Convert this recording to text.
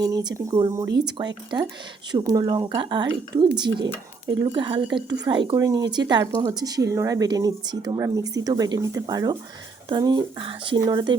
নিয়েছি আমি গোলমরিচ, কয়েকটা শুকনো লঙ্কা আর একটু জিরে। এগুলোকে হালকা একটু ফ্রাই করে নিয়েছি। তারপর হচ্ছে শিলনোড়ায় বেটে নিচ্ছি। তোমরা মিক্সিতেও বেটে নিতে পারো। তো আমি শিলনোড়াতে।